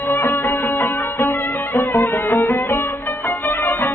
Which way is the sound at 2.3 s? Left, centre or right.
Left.